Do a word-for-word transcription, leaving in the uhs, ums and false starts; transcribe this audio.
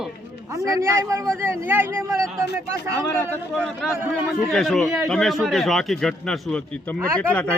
અમને ન્યાય મળવો જોઈએ. ન્યાય નહીં મળે તો અમે પાછા આંદોલન ઉપર. શું કહેશો તમે, શું કહેશો, આખી ઘટના શું હતી? તમને કેટલા ટાઈમ?